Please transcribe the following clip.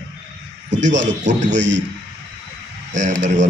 ఉంది. వాళ్ళు కోర్టు పోయి మరి వాళ్ళు.